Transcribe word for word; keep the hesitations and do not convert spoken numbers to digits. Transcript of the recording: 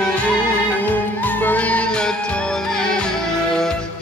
Böyle talihe.